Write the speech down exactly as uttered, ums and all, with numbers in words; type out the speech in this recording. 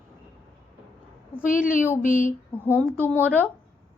Will you be home tomorrow?